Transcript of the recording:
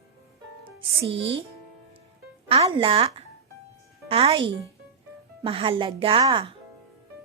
Si Ala ay mahalaga.